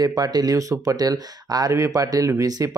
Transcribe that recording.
Patil, Yusuf Patel, RV Patil, VC.